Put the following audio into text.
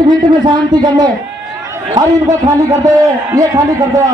Minute में शांति कर लो और इनको खाली कर दो, ये खाली कर दो।